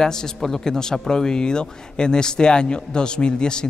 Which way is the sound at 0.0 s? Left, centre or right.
Centre.